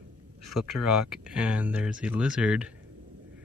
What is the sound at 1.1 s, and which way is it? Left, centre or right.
Speech, centre.